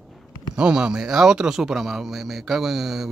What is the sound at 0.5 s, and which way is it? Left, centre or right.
Speech, centre.